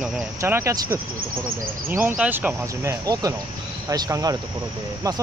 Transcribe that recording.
のね、チャナキャ地区っていうところで、日本大使館をはじめ多くの大使館があるところで、そ